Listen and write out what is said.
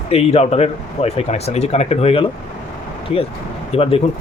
এই রাউটারের wifi connection, এই যে কানেক্টেড হয়ে গেল, ঠিক আছে। এবার দেখুন।